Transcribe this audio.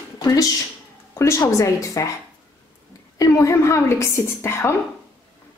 كلش هاو زايد فيه. المهم هاوليك ال site تاعهم.